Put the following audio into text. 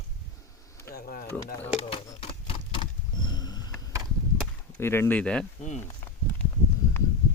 ఎకరా 2 ఎకరాలు. ఈ రెండు ఇదే.